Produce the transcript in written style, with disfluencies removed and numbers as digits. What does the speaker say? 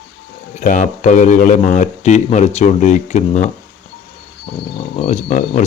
രാപ്പകലുകളെ മാറ്റി മറിച്ചുകൊണ്ടിരിക്കുന്ന.